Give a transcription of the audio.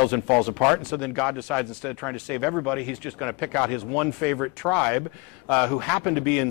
And falls apart. And so then God decides, instead of trying to save everybody, he's just going to pick out his one favorite tribe who happened to be in